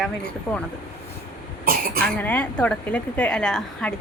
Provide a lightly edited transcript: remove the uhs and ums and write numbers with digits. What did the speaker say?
വേണ്ടിയിട്ട് പോണത്. അങ്ങനെ തുടക്കലൊക്കെ അല്ല.